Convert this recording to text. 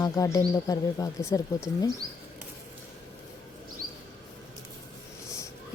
గార్డెన్లో కరివేపాకు సరిపోతుంది.